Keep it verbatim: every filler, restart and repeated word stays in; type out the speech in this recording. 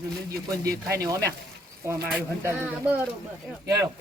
કોઈ દેખાય નહીં. ઓમ્યા ઓમ આવ્યું હંતા. હા, બરોબર. હેડો.